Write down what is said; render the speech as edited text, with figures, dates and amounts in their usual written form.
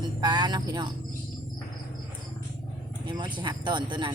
ปลาเนาะพี่น้อง แม่มอนสิหักตอนตัวนั้น